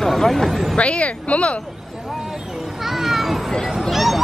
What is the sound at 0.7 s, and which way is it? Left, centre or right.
Speech, left.